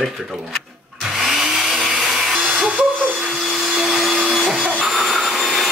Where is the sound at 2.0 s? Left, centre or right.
Centre.